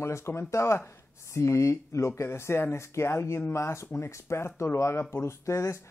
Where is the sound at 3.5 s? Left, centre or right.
Left.